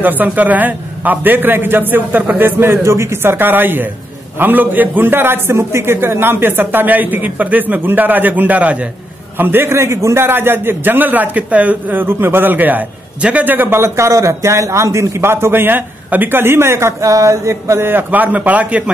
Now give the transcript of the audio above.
दर्शन कर रहे हैं। आप देख रहे हैं कि जब से उत्तर प्रदेश में योगी की सरकार आई है, हम लोग एक गुंडा राज से मुक्ति के नाम पे सत्ता में आई थी कि प्रदेश में गुंडा राज है, गुंडा राज है। हम देख रहे हैं कि गुंडा राज आज एक जंगल राज के रूप में बदल गया है। जगह जगह बलात्कार और हत्याएं आम दिन की बात हो गई हैं। अभी कल ही मैं एक अखबार में पढ़ा कि एक